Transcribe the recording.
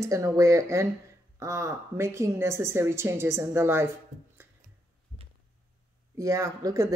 And aware and making necessary changes in their life. Yeah, look at